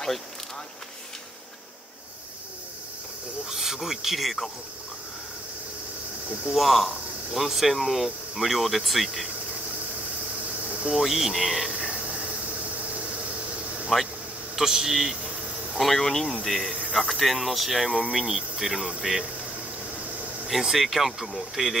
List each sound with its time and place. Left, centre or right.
3.4 s speech: centre
6.5 s speech: centre
10.9 s speech: centre
13.9 s speech: centre
15.8 s speech: centre
20.6 s speech: centre